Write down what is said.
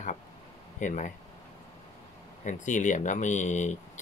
ครับ เห็นไหม เห็นสี่เหลี่ยมแล้วมี